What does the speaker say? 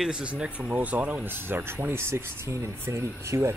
Hey, this is Nick from Rose Auto, and this is our 2016 Infiniti QX.